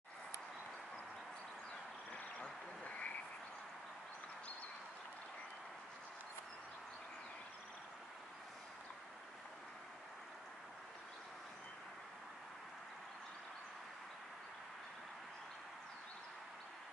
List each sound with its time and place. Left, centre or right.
2.8 s frog: left